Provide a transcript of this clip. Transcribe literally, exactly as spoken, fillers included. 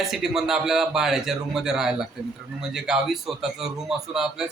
सिटीमधनं आपल्याला भाड्याच्या रूममध्ये राहायला लागतं मित्रांनो. म्हणजे गावी स्वतःचा रूम असून आपल्या.